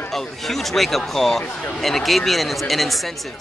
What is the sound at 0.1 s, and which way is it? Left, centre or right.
Speech, centre.